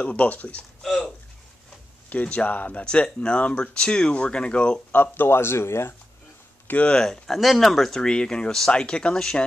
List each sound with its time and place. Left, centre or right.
0.0 s speech: left
2.2 s speech: left
4.9 s speech: left
6.8 s speech: centre
7.2 s speech: centre